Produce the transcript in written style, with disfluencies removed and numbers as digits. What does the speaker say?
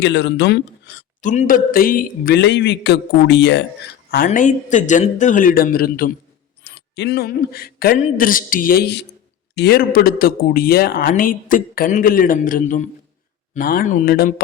இருந்தும் துன்பத்தை விளைவிக்கக்கூடிய அனைத்து ஜந்துகளிடமிருந்தும், இன்னும் கண் திருஷ்டியை ஏற்படுத்தக்கூடிய அனைத்து கண்களிடமிருந்தும் நான் உன்னிடம்.